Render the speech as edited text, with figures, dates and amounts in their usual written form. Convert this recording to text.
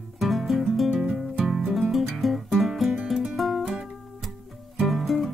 (no speech)